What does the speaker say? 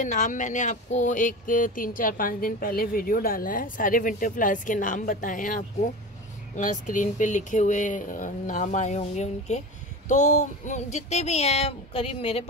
नाम मैंने आपको एक 3-4-5 दिन पहले वीडियो डाला है, सारे विंटर फ्लावर्स के नाम बताए हैं आपको, स्क्रीन पे लिखे हुए नाम आए होंगे उनके। तो जितने भी हैं करीब मेरे।